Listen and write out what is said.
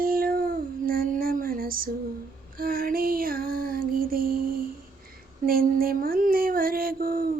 ಎಲ್ಲೋ ನನ್ನ ಮನಸ್ಸು ಕಾಣೆಯಾಗಿದೆ, ನಿನ್ನೆ ಮೊನ್ನೆವರೆಗೂ.